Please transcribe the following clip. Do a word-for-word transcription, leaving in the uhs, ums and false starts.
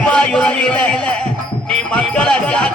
நீ மக்களை.